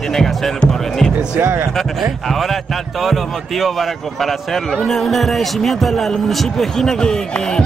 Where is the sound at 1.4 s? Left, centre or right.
Right.